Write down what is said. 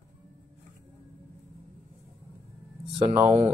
So now